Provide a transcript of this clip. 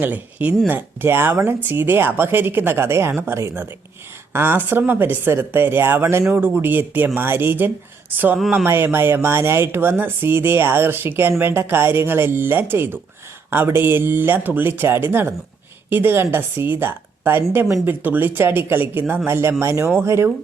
ഇന്ന് രാവണൻ സീതയെ അപഹരിക്കുന്ന കഥയാണ് പറയുന്നത്. ആശ്രമ പരിസരത്ത് രാവണനോടുകൂടി എത്തിയ മാരീചൻ സ്വർണമയമായ മാനായിട്ട് വന്ന് സീതയെ ആകർഷിക്കാൻ വേണ്ട കാര്യങ്ങളെല്ലാം ചെയ്തു. അവിടെയെല്ലാം തുള്ളിച്ചാടി നടന്നു. ഇത് കണ്ട സീത തന്റെ മുൻപിൽ തുള്ളിച്ചാടി കളിക്കുന്ന നല്ല മനോഹരവും